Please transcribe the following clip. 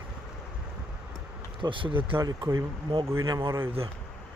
To su detalji koji mogu i ne moraju da